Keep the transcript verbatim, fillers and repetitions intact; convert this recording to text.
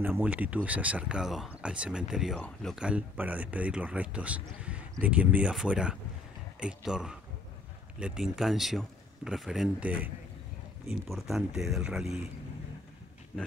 Una multitud se ha acercado al cementerio local para despedir los restos de quien vida fuera Héctor Letín Cancio, referente importante del rally.